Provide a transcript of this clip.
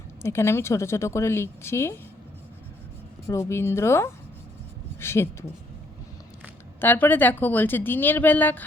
এখানে আমি ছোট ছোট করে লিখছি রবীন্দ্র সেতু। তারপরে দেখো বলছে দিনের বেলা।